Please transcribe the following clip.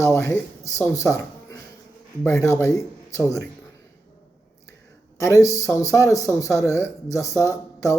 नाव आहे संसार, बहिणाबाई चौधरी. अरे संसार संसार जसा तवा.